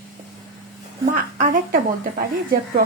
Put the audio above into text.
বা আরেকটা বলতে পারি যে।